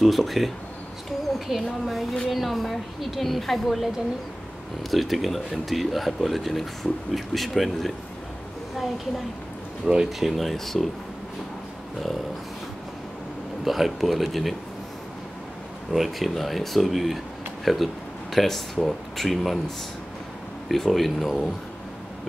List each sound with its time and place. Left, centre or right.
0.0 s speech: centre
1.5 s speech: centre
4.9 s speech: centre
9.9 s speech: centre
10.2 s speech: centre
13.7 s speech: centre
15.9 s speech: centre
20.6 s speech: centre